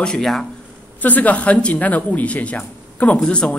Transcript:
血压，这是个很简单的物理现象，根本不是生物。